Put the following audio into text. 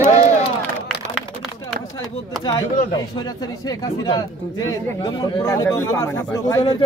আমি পরিষ্কার ভাষায় বলতে চাই, এই স্বৈরাচারী শেখ হাসিনা যে দমন পীড়ন এবং আমার ছাত্র ভাইদের।